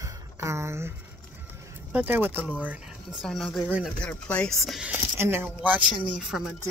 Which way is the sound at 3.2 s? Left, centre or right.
Centre.